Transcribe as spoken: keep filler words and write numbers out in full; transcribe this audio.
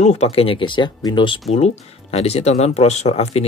Pakainya guys ya, Windows sepuluh. Nah, di sini teman-teman prosesor Affinity.